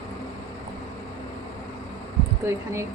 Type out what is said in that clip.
তো এখানে।